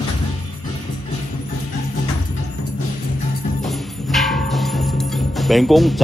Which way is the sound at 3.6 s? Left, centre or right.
Centre.